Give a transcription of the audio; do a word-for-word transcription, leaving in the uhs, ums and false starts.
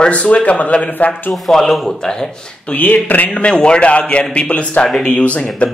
Pursue का मतलब in fact to follow होता है। तो ये ट्रेंड में वर्ड आ गया and people started using it. The.